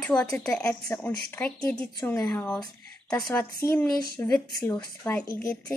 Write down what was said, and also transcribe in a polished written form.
Antwortete Etze und streckte die Zunge heraus. Das war ziemlich witzlos, weil Igitte